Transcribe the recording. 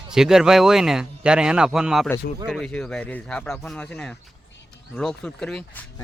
જીગરભાઈ હોય ને ત્યારે એના ફોનમાં આપણે શૂટ કરવી છે ભાઈ રીલ્સ. આપણા ફોનમાં છે ને વ્લોગ શૂટ કરવી.